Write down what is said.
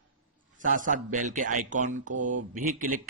साथ साथ बेल के आइकॉन को भी क्लिक।